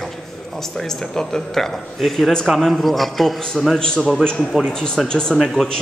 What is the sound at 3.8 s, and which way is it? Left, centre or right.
A man's voice, centre.